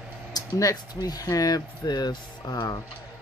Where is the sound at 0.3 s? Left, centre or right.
Left.